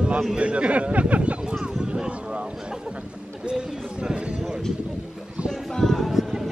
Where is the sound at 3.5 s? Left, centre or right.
Right.